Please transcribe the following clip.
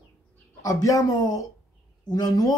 Abbiamo una nuova.